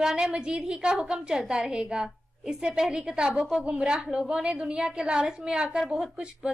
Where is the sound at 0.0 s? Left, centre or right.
Centre.